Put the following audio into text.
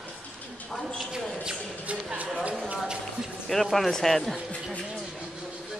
Get up on his head.